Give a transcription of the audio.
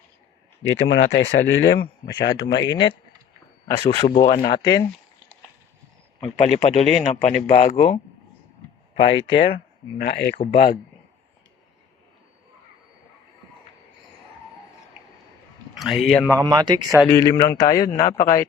Dito muna tayo sa lilim, masyado mainit. Susubukan natin magpalipad uli ng panibagong fighter na eco bag. Ayan mga kamatik, sa lilim lang tayo, napaka